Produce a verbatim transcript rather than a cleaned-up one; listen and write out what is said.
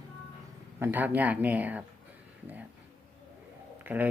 มันทักยากแน่ครับ เนี่ย ก็เลย